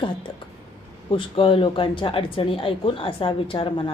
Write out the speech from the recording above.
घातक. पुष्कळ लोकांच्या अडचणी ऐकून असा विचार मनात.